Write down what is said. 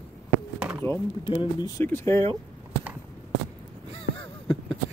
So I'm pretending to be sick as hell.